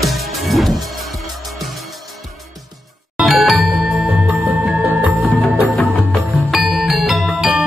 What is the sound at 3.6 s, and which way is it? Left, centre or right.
Music, right.